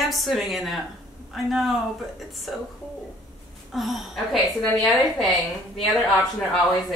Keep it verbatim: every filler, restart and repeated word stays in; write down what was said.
I'm swimming in it. I know, but it's so cool. Oh. Okay, so then the other thing, the other option there always